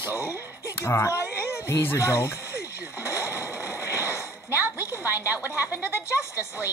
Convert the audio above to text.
Alright, he's a dog. Now we can find out what happened to the Justice League.